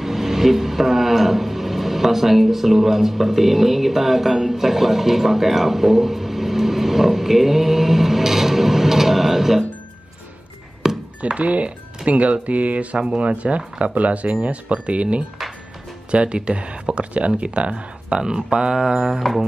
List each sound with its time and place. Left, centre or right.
0.0 s a sound: centre
10.8 s chop: centre
11.3 s speech: right
19.2 s music: centre